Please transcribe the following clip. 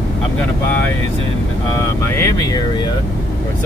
I'm gonna buy is in Miami area or